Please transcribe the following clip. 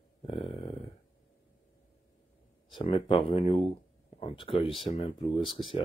Ça m'est parvenu où? En tout cas, je sais même plus où est-ce que c'est.